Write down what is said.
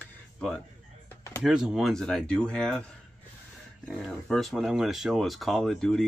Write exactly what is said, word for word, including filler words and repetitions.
But here's the ones that I do have. And the first one I'm gonna show is Call of Duty.